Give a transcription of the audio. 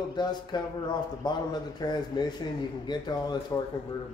Dust cover off the bottom of the transmission. You can get to all the torque converter.